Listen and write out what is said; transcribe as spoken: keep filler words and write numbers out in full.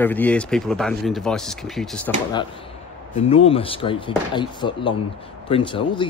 Over the years, people abandoning devices, computers, stuff like that. Enormous, great big eight foot long printer. All these